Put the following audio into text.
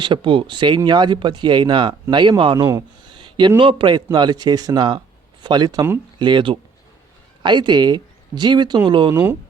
దేశపు సైన్యాధిపతి అయిన నయమాను ఎన్నో ప్రయత్నాలు చేసిన ఫలితం లేదు. అయితే జీవితంలోనూ